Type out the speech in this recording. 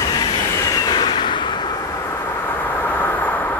(no speech)